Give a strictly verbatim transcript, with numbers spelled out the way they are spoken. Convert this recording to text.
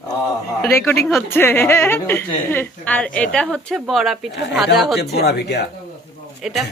Recording হচ্ছে। আর এটা হচ্ছে বড়া পিঠা ভাজা হচ্ছে। বড়া পিঠা। এটা।